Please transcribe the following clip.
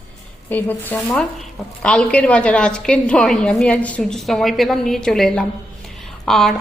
এই হচ্ছে আমার কালকের বাজার, আজকের নয়। আমি আজ সুযোগ সময় পেলাম, নিয়ে চলে এলাম। আর